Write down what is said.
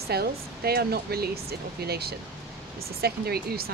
Cells, they are not released in ovulation. It's a secondary oocyte.